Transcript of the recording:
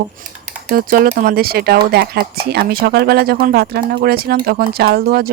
তো চলো তোমাদের সেটাও দেখাচ্ছি। আমি সকালবেলা যখন ভাত রান্না করেছিলাম তখন চাল ধোয়া।